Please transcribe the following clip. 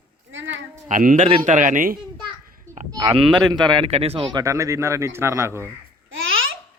అందరు తింటారు కానీ కనీసం ఒకటన్నా తిన్నారని ఇచ్చినారు నాకు.